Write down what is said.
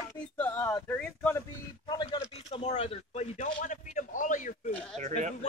There is going to be probably going to be some more others, but you don't want to feed them all of your food. Hurry up.